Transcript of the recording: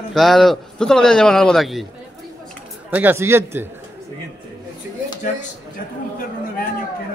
Claro, tú te lo voy a llevar algo de aquí. Venga, siguiente. Siguiente. Ya tuve un perro 9 años que era.